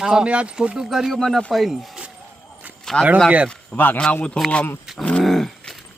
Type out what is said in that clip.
તમે આજ ખોટું કર્યું મને પૈન. હેડો ઘેર. વાઘણા હું થોડું આમ.